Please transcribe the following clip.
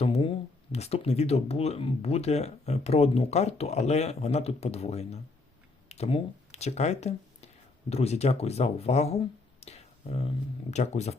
Тому наступне відео буде про одну карту, але вона тут подвоєна. Тому чекайте. Друзі, дякую за увагу. Дякую за.